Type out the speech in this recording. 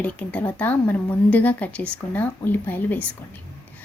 ఎక్కిన తర్వాత మనం ముందుగా కట్ చేసుకున్న ఉల్లిపాయలు వేసుకోండి.